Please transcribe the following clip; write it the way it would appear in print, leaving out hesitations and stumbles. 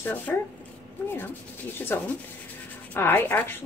Silver, you know, each his own. I actually